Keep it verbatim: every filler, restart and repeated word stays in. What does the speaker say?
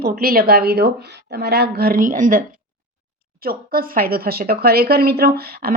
પોટલી લગાવી દો, તમારા ઘરની અંદર ચોક્કસ ફાયદો થશે. તો ખરેખર મિત્રો, આ.